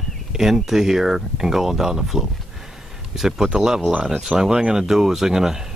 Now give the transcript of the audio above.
into here and going down the flue. He said put the level on it. So what I'm going to do is I'm going to